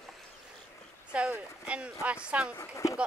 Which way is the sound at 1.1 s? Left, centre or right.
Centre.